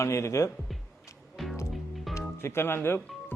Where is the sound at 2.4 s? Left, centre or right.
Left.